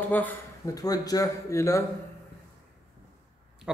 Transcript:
المطبخ نتوجه إلى.